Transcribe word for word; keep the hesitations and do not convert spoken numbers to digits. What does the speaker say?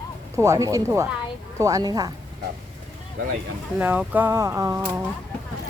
ถั่วพี่กินถั่ว ถั่วอันนึงค่ะ ครับ แล้วอะไรอีกอัน แล้วก็เอา